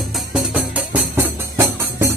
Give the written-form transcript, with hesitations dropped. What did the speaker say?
(no speech)